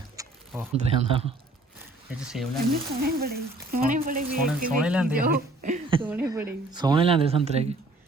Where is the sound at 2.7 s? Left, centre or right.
Right.